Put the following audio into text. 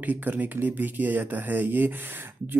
ठीक करने के लिए भी किया जाता है। ये जो।